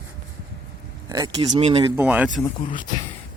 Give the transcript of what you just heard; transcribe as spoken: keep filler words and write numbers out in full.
Які зміни відбуваються на курорті.